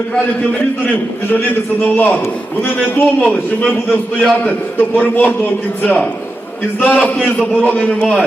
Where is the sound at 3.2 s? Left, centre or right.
Centre.